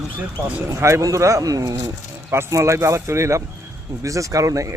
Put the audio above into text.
High বন্ধুরা, personal লাইফে আবার চলে এলাম বিশেষ কারণে।